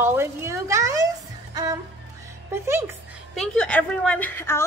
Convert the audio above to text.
All of you guys. But thanks. Thank you everyone else.